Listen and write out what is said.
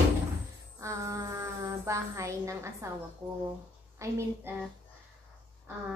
bahay ng asawa ko. I mean,